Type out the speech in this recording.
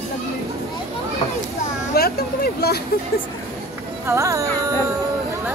Welcome to my vlog. Hello!